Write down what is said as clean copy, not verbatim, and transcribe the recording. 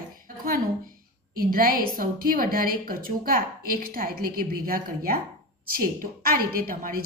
લખવાનું, ઇન્દ્રાએ સૌથી વધારે કચુકા એકઠા એટલે કે ભેગા કર્યા છે. તો આ રીતે તમારે.